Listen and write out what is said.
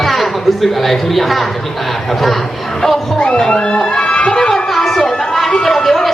ให้ความรู้สึกอะไรทุกอย่างออกจากที่ตาครับผม ค่ะโอ้โห เขาเป็นคนตาสวยมากๆที่เราคิดว่าเป็น